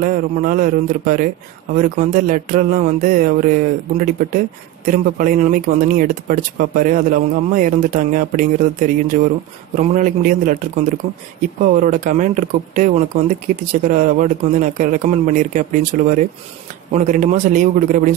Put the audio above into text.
ரொம்ப நாள் இருந்திருப்பார். அவருக்கு வந்த லெட்டரெல்லாம் வந்து அவர் குண்டடிப்பட்டு திரும்ப பழைய நிலைமைக்கு வந்தோன்னே எடுத்து படித்து பார்ப்பாரு. அதில் அவங்க அம்மா இறந்துட்டாங்க அப்படிங்கிறது தெரிஞ்சு வரும். ரொம்ப நாளைக்கு முடியாது அந்த லெட்டருக்கு வந்திருக்கும். இப்போ அவரோட கமாண்டர் கூப்பிட்டு உனக்கு வந்து கீர்த்தி சக்கரா அவார்டுக்கு வந்து நான் ரெக்கமெண்ட் பண்ணியிருக்கேன் அப்படின்னு சொல்லுவார். உனக்கு 2 மாதம் லீவு கொடுக்குறேன் அப்படின்னு.